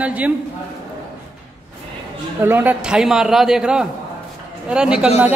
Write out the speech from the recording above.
Gym. तो लौंडा Thai मार रहा, देख रहा, अरे निकलना।